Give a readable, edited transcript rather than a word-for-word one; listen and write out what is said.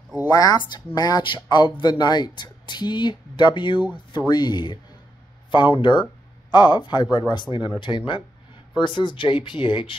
Last match of the night, TW3, founder of Hybrid Wrestling Entertainment, versus JPH.